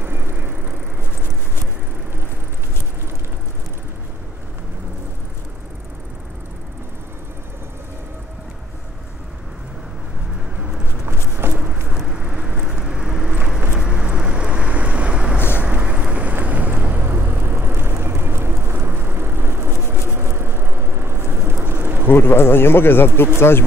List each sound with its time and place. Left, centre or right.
0.0 s vehicle: right
11.1 s a sound: right
11.9 s vehicle: centre; by 22.0 s right
22.0 s speech: left